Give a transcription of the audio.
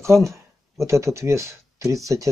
Вот этот вес 31.